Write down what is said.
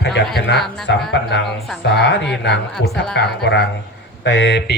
พยัญชนะสัมปันนัง สาลีนัง อุทกัง วรัง เตปิ